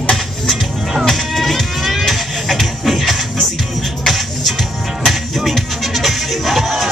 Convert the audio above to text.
I get me high, see.